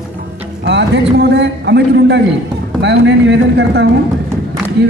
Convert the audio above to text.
अध्यक्ष महोदय अमित रुंडा जी, मैं उन्हें निवेदन करता हूं कि।